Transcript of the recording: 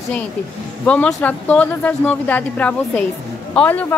Gente, vou mostrar todas as novidades pra vocês. Olha o